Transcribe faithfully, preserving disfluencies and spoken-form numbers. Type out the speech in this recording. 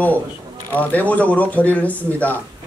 어, 내부적으로 결의를 했습니다.